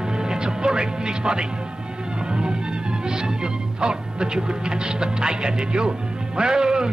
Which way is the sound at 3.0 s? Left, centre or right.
Right.